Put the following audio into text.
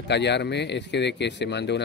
Callarme es que de que se mande una